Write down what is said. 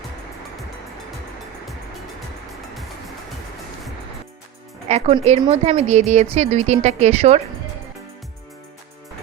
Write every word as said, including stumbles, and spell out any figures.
এখন এর মধ্যে আমি দিয়ে দিয়েছি দুই তিনটা কেশর।